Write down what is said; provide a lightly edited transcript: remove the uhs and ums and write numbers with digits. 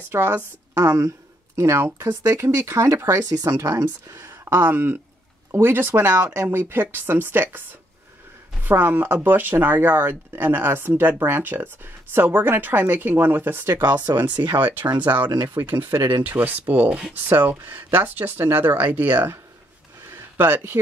Straws, you know, because they can be kind of pricey sometimes. We just went out and we picked some sticks from a bush in our yard and some dead branches. So we're going to try making one with a stick also and see how it turns out and if we can fit it into a spool. So that's just another idea. But here.